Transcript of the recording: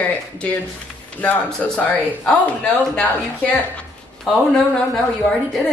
Dude, no, I'm so sorry. Oh no, now you can't. Oh no, no, no, you already did it.